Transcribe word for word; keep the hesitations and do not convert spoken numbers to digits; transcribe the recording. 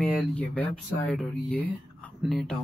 ये वेबसाइट और ये अपने।